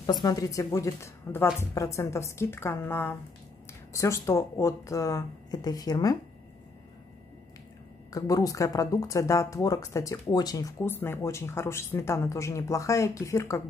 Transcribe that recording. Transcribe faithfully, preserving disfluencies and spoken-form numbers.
Посмотрите, будет двадцать процентов скидка на все, что от этой фирмы. Как бы русская продукция, да, творог, кстати, очень вкусный, очень хороший, сметана тоже неплохая, кефир как бы.